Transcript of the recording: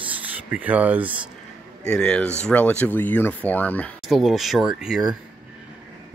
Because it is relatively uniform. It's a little short here.